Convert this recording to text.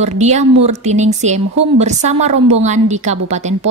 Diah Murtiningsih M. Hum bersama rombongan di Kabupaten